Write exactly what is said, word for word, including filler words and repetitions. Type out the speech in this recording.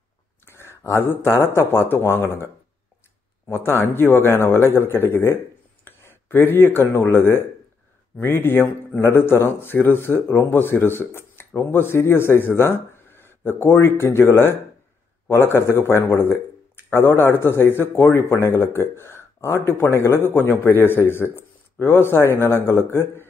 அது தரத்தை பார்த்து வாங்கணுங்க. மொத்தம் அஞ்சு வகையான வலைகள் கிடைக்குது. பெரிய கண் உள்ளது, மீடியம், நடுத்தரம், சிறுசு, ரொம்ப சிறுசு. ரொம்ப சிறிய சைஸு தான் இந்த கோழி குஞ்சுகளை வளர்க்குறதுக்கு பயன்படுது. அதோட அடுத்த சைஸு கோழி பண்ணைகளுக்கு, ஆட்டு பண்ணைகளுக்கு கொஞ்சம் பெரிய சைஸு, விவசாய நிலங்களுக்கு.